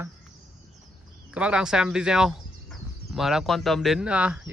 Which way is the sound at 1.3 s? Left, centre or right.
Centre.